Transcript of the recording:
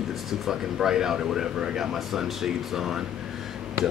It's too fucking bright out or whatever. I got my sunshades on.